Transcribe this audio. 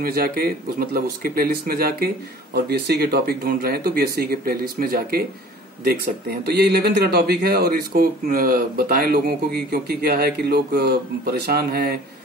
में जाके, उस मतलब उसके प्लेलिस्ट में जाके, और बीएससी के टॉपिक ढूंढ रहे हैं तो बीएससी के प्लेलिस्ट में जाके देख सकते हैं। तो ये 11th का टॉपिक है और इसको बताएं लोगों को कि क्योंकि क्या है कि लोग परेशान हैं।